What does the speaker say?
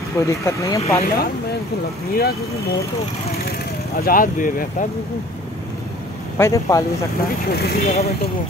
कोई दिक्कत नहीं है पालने में। मैं तो लग नहीं रहा क्योंकि मोर तो आज़ाद दे रहता है बिल्कुल। भाई तो पाल भी सकता है छोटी सी जगह में तो वो।